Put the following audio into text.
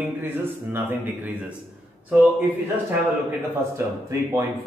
Increases, nothing decreases. So if you just have a look at the first term, 3.5.